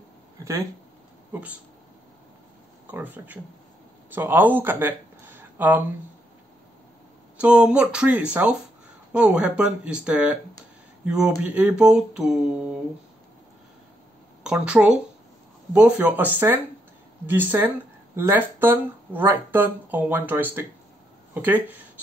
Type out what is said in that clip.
Okay, oops, got reflection. So I'll cut that. So mode 3 itself, what will happen is that you will be able to control both your ascent, descent, left turn, right turn on one joystick. Okay,